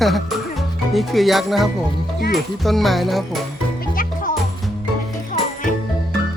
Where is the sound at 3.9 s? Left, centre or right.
Left.